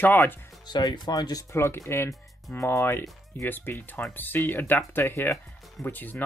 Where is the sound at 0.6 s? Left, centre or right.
Left.